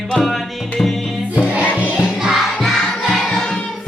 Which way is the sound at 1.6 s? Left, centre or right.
Left.